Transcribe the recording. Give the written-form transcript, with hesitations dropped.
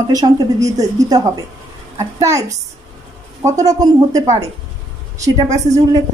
তোমাকে সংক্ষেপে দিতে হবে। আর টাইপস কত রকম হতে পারে সেটা প্যাসেজে উল্লেখ।